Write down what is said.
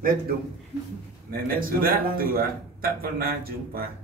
Ledung. Nenek sudah tua, tak pernah jumpa.